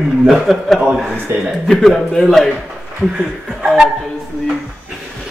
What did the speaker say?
No. Oh, you stay like. Dude, I'm there like, oh, I fell asleep.